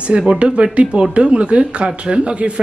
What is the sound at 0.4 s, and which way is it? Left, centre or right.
Speech, right.